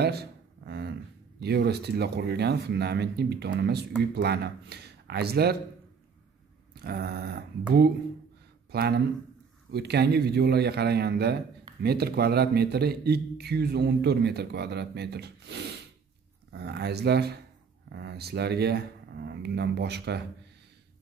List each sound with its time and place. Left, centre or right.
0.0 s a sound: right
1.4 s a man's voice: right
6.7 s mantra: right
8.7 s a man's voice: right